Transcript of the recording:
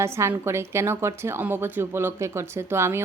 স্নান করে। কেন করছে? অম্বুবাচী উপলক্ষে করছে। তো আমি।